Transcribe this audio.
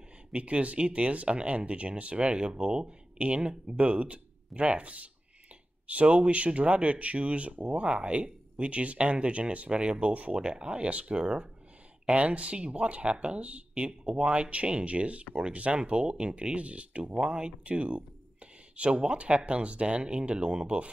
because it is an endogenous variable in both graphs. So we should rather choose y, which is endogenous variable for the IS curve, and see what happens if y changes, for example, increases to y2. So what happens then in the loanable